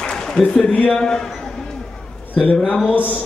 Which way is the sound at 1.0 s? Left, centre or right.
Centre.